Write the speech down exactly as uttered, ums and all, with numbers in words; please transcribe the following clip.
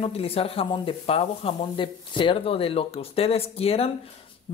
Utilizar jamón de pavo, jamón de cerdo, de lo que ustedes quieran.